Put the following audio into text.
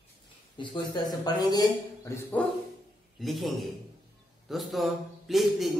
इसको इस तरह से पढ़ेंगे और इसको लिखेंगे। दोस्तों प्लीज।